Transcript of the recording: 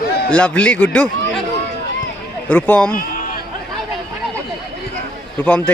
Lovely Guddu, Rupam, Rupam.